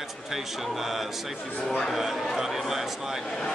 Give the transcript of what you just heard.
Transportation Safety Board got in last night.